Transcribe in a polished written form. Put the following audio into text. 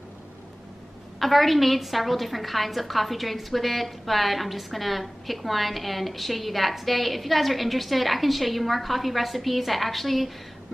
I've already made several different kinds of coffee drinks with it, but I'm just gonna pick one and show you that today. If you guys are interested, I can show you more coffee recipes. I actually